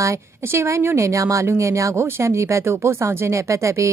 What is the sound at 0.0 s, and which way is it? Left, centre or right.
Speech, right.